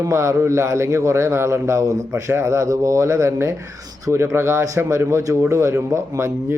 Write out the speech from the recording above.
മാറില്ല, അല്ലെങ്കിൽ കുറേ നാളുണ്ടാവുമെന്ന്. പക്ഷേ അത് അതുപോലെ തന്നെ സൂര്യപ്രകാശം വരുമ്പോൾ, ചൂട് വരുമ്പോൾ മഞ്ഞ്.